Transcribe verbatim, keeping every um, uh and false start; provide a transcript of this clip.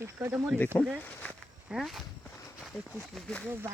দেখুন। হ্যাঁ।